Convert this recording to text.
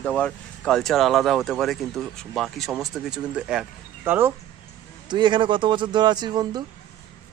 দাবার কালচার আলাদা হতে পারে, কিন্তু বাকি সমস্ত কিছু কিন্তু এক। তারও তুই এখানে কত বছর ধরে আছিস বন্ধু?